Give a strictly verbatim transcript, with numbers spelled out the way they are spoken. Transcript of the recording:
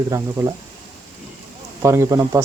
இருக்கிறாங்க போல். பாருங்கள், இப்போ நம்ம.